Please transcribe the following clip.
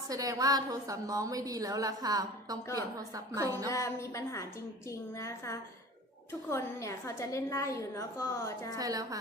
แสดงว่าโทรศัพท์น้องไม่ดีแล้วล่ะค่ะ ต้องเปลี่ยนโทรศัพท์ใหม่เนาะ คงจะมีปัญหาจริง ๆนะคะ ทุกคนเนี่ยเขาจะเล่นได้อยู่เนาะก็จะ ใช่แล้วค่ะ